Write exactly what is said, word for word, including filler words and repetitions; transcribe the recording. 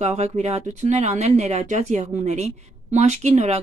Կարող եք վիրահատություններ անել ներաճած եղունգների, մաշկի նորա։